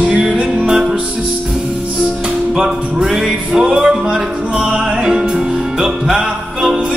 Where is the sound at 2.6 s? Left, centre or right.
Centre.